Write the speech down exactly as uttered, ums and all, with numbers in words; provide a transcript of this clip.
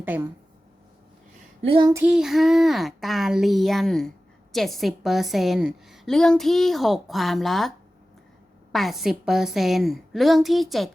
เต็ม เรื่องที่ ห้า การเรียน เจ็ดสิบเปอร์เซ็นต์เรื่องที่ หก ความรัก แปดสิบเปอร์เซ็นต์เรื่องที่ เจ็ด